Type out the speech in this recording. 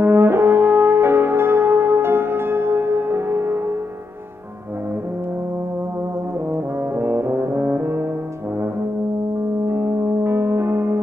(no speech)